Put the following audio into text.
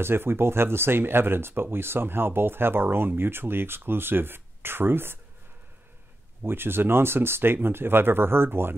As if we both have the same evidence, but we somehow both have our own mutually exclusive truth, which is a nonsense statement if I've ever heard one.